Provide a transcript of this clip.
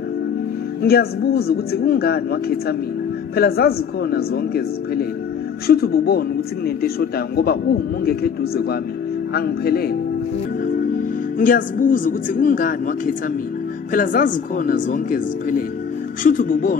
Ngiyazibuza ukuthi kungani wakhetha mina, phela zazikhona zonke ziphelele. Kushuthi ububona ukuthi kunento eshodayo ngoba uma ungekho eduze kwami angiphelele. Ngiyazibuza ukuthi kungani wakhetha mina, phela zazikhona zonke ziphelele. Kushuthi ububona.